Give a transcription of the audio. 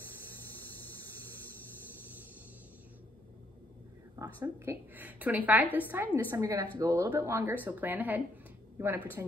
Awesome, okay. 25 this time. This time you're gonna have to go a little bit longer, so plan ahead. You wanna pretend